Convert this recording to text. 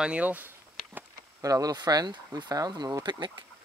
Needles with our little friend we found on a little picnic.